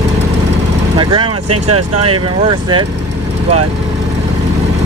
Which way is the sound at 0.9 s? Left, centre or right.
Centre.